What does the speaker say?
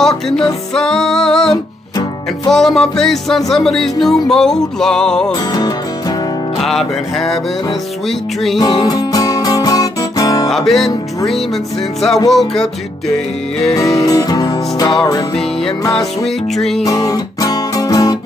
Walk in the sun and fall on my face on somebody's new mowed lawn. I've been having a sweet dream. I've been dreaming since I woke up today, starring me in my sweet dream.